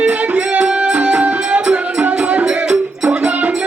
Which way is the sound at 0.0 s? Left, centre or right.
Right.